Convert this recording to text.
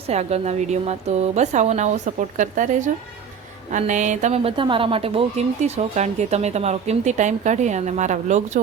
આગળના વિડીયોમાં. તો બસ આવો ને આવો સપોર્ટ કરતા રહેજો અને તમે બધા મારા માટે બહુ કિંમતી છો, કારણ કે તમે તમારો કિંમતી ટાઈમ કાઢી અને મારા વ્લોગ જો.